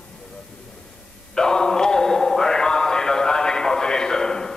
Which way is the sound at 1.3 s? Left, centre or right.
Centre.